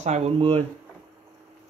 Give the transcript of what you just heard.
Size 40.